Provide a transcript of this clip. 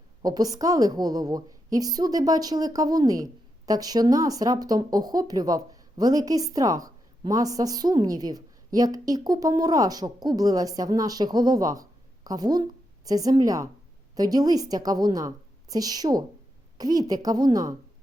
Опускали голову і всюди бачили кавуни, так що нас раптом охоплював великий страх, маса сумнівів, як і купа мурашок кублилася в наших головах. Кавун – це земля, тоді листя кавуна – це що? Квіти кавуна.